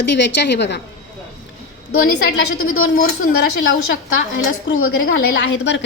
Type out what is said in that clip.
दिव्याचे आहे बघा. दोन्ही साईडला असे तुम्ही दोन मोर सुंदर असे लावू शकता. ह्याला स्क्रू वगैरे घालायला आहेत बरं का.